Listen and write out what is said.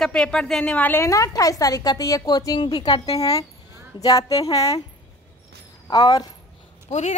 का पेपर देने वाले हैं ना 28 तारीख का, तो ये कोचिंग भी करते हैं, जाते हैं और पूरी।